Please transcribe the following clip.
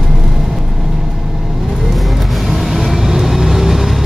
(no speech)